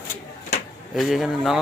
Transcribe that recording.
এই যে এখানে নানা।